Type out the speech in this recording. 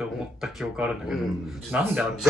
思った記憶あるんだけど、なんであるの？